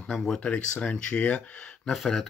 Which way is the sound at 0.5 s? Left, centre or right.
Left.